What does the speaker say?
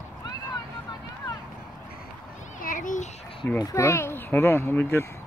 Daddy, You want to play? Hold on, let me get.